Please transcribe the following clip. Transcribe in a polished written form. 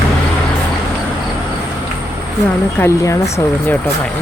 ഇതാണ് കല്യാണ സൗകര്യം കേട്ടോ.